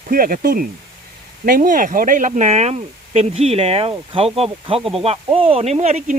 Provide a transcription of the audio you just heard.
เพื่อกระตุ้น ในเมื่อเขาได้รับน้ำเต็มที่แล้วเขาก็บอกว่า โอ้ ในเมื่อได้กิน